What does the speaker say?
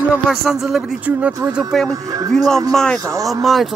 Love our Sons of Liberty, True North Original family. If you love mines, I love mine. So